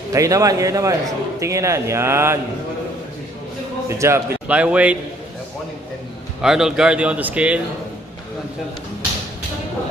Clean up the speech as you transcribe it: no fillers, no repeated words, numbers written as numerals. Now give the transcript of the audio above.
Kayo naman, kayo naman. Tinginan. Yan. Good job. Flyweight. Arnold Garde on the scale.